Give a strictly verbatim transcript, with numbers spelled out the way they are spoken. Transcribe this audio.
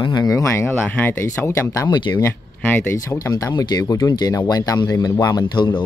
Nguyễn Hoàng là hai tỷ sáu trăm tám mươi triệu nha, hai tỷ sáu trăm tám mươi triệu. Cô chú anh chị nào quan tâm thì mình qua mình thương lượng.